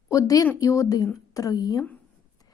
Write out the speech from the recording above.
1 і 1 – 3.